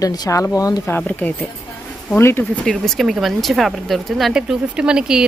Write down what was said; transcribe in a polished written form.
చాలా బాగుంది ఫ్యాబ్రిక్ అయితే. ఓన్లీ 250 రూపీస్కి మీకు మంచి ఫ్యాబ్రిక్ దొరుకుతుంది. అంటే 250 మనకి.